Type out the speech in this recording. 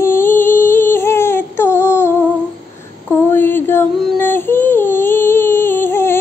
है तो कोई गम नहीं है।